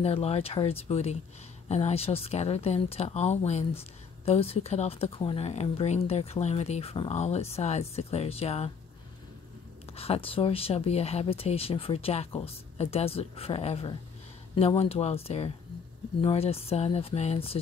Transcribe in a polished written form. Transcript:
Their large herds booty, and I shall scatter them to all winds, those who cut off the corner, and bring their calamity from all its sides, declares Yah. Hatzor shall be a habitation for jackals, a desert forever. No one dwells there, nor the son of man.